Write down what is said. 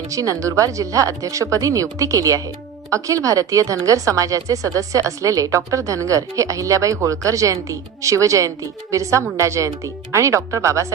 यांची नंदुरबार जिल्हा अध्यक्षपदी नियुक्ती केली आहे. अखिल भारतीय धनगर समाजाचे सदस्य असलेले डॉक्टर धनगर हे अहिल्याबाई होळकर जयंती, शिवजयंती, बिरसा मुंडा जयंती आणि डॉक्टर बाबासाहेब.